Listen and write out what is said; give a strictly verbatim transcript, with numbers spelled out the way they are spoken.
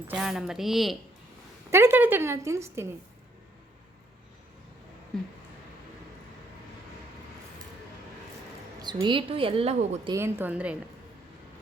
ಜಾಣ ಮರಿ. ತಡಿ ತಡಿ ತಡಿ, ನಾನು ತಿನ್ನಿಸ್ತೀನಿ. ಹ್ಞೂ, ಸ್ವೀಟು ಎಲ್ಲ ಹೋಗುತ್ತೆ, ಏನು ತೊಂದರೆ ಇಲ್ಲ.